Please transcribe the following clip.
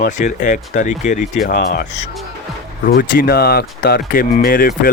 মাসের 1 তারিখের ইতিহাস। রোজিনা আক্তারকে মেরে।